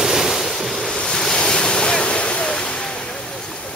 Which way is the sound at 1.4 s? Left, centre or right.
Left.